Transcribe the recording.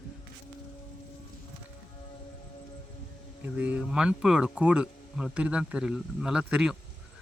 இது மண்புழுவோட கூடு. உங்களுக்கு தெரியுதான்னு தெரியல, நல்லா தெரியும்.